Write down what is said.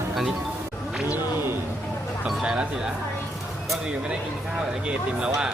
อันนี้ นี่ สมใจแล้วสินะ ก็คือยังไม่ได้กินข้าวแต่ได้กินไอติมแล้วว่า